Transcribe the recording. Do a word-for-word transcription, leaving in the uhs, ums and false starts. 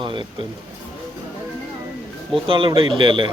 ആ, എത്തും. മൂത്താളിവിടെ ഇല്ലേ അല്ലേ?